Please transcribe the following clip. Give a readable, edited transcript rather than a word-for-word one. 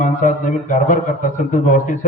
माणसं आज नवीन कारभार करतात. संतोष भाऊ असतील.